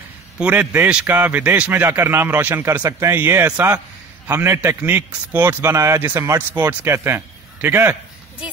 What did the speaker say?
पूरे देश का विदेश में जाकर नाम रोशन कर सकते हैं। ये ऐसा हमने टेक्निक स्पोर्ट्स बनाया जिसे मड स्पोर्ट्स कहते हैं, ठीक है? जी।